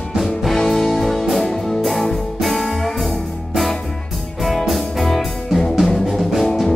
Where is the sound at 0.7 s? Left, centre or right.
Centre.